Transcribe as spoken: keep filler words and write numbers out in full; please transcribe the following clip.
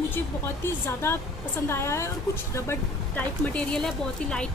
मुझे बहुत ही ज़्यादा पसंद आया है और कुछ रबड़ टाइप मटेरियल है, बहुत ही लाइट।